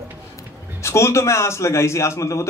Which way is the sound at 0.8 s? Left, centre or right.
Left.